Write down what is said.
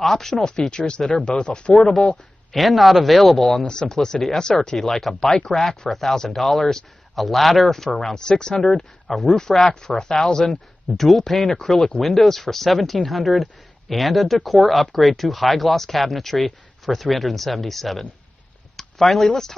Optional features that are both affordable and not available on the Simplicity SRT, like a bike rack for $1,000, a ladder for around $600, a roof rack for $1,000, dual pane acrylic windows for $1,700, and a decor upgrade to high gloss cabinetry for $377. Finally, let's talk